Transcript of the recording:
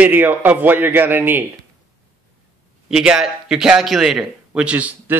Video of what you're gonna need. You got your calculator, which is this.